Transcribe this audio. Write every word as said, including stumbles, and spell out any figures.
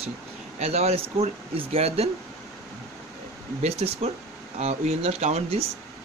As our score is greater than best score, uh, we will not count this.